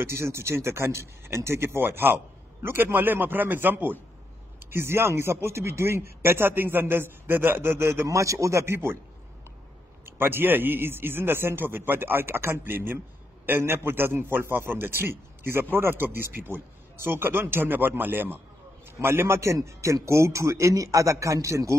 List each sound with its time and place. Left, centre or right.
0.0 s a man's voice: right
10.0 s a man's voice: right